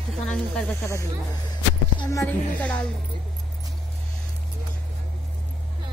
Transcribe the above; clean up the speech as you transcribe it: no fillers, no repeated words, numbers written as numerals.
हमारे भी डाल दो।